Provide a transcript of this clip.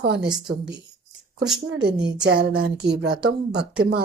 ఆహ్వానిస్తుంది. కృష్ణుడిని చేరడానికి ఈ వ్రతం భక్తి.